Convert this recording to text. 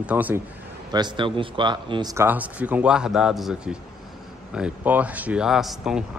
Então, assim, parece que tem alguns uns carros que ficam guardados aqui. Aí, Porsche, Aston,